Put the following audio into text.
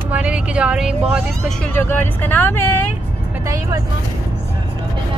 घुमाने लेके जा रहे हैं एक बहुत ही स्पेशल जगह जिसका नाम है, बताइए फातिमा।